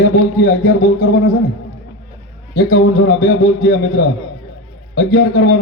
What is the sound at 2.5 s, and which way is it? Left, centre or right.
A man's voice, left.